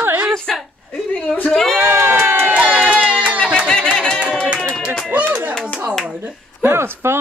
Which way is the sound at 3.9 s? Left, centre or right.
Centre.